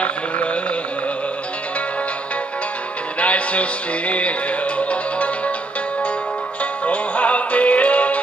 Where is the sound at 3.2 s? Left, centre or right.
Left.